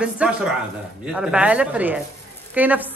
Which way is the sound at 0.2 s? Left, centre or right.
Centre.